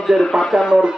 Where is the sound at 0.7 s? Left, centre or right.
Right.